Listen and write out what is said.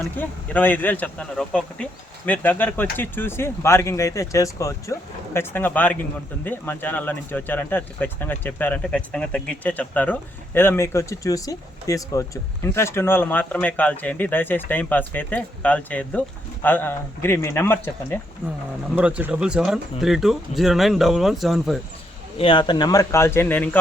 మనకి 25,000 చెప్తున్నారు ఒక్కొక్కటి. మీరు దగ్గరకు వచ్చి చూసి బార్గింగ్ అయితే చేసుకోవచ్చు. ఖచ్చితంగా బార్గింగ్ ఉంటుంది. మన ఛానల్లో నుంచి వచ్చారంటే అది ఖచ్చితంగా చెప్పారంటే ఖచ్చితంగా తగ్గించే చెప్తారు. లేదా మీకు వచ్చి చూసి తీసుకోవచ్చు. ఇంట్రెస్ట్ ఉన్న వాళ్ళు మాత్రమే కాల్ చేయండి. దయచేసి టైం పాస్కి అయితే కాల్ చేయొద్దు. గిరి, మీ నెంబర్ చెప్పండి. నంబర్ వచ్చి 7732091175. అతని నెంబర్కి కాల్ చేయండి. నేను ఇంకా.